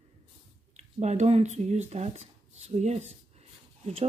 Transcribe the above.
But I don't want to use that. So yes, you just